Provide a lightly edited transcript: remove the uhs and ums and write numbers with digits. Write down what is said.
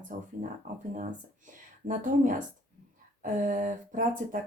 O finanse. Natomiast w pracy tak.